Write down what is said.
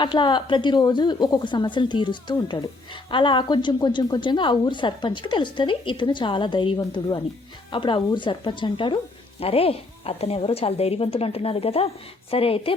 అట్లా ప్రతిరోజు ఒక్కొక్క సమస్యను తీరుస్తూ ఉంటాడు. అలా కొంచెం కొంచెం కొంచెంగా ఆ ఊరు సర్పంచ్కి తెలుస్తుంది ఇతను చాలా ధైర్యవంతుడు అని. అప్పుడు ఆ ఊరు సర్పంచ్ అంటాడు, అరే అతను ఎవరో చాలా ధైర్యవంతుడు అంటున్నారు కదా, సరే అయితే.